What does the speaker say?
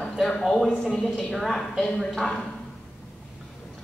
They're always going to get to your app every time.